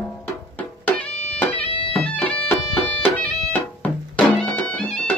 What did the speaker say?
(no speech)